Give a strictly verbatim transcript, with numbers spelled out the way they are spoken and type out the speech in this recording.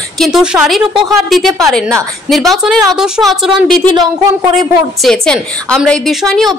কিন্তু শাড়ির উপহার দিতে পারেন না। নির্বাচনের আদর্শ আচরণ বিধি লঙ্ঘন করে ভোট চেয়েছেন। আমরা এই বিষয় নিয়ে।